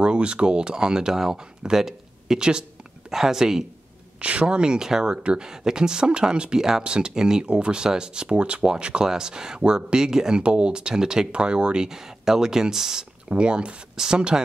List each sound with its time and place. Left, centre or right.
0.0 s speech: right
4.2 s speech: right; by 5.1 s centre
5.1 s speech: right
13.3 s speech: right